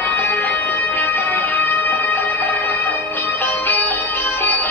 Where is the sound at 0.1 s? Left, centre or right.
Left.